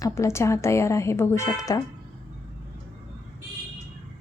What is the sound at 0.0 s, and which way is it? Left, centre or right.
A woman's voice, centre.